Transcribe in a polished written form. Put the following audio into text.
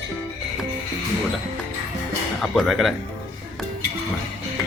หมดละ เอาเปิดไว้ก็ได้ มา